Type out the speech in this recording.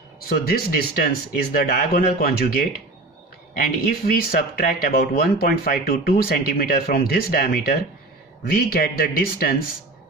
So this distance is the diagonal conjugate, and if we subtract about 1.5 to 2 cm from this diameter, we get the distance.